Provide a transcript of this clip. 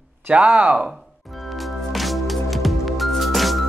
Tchau!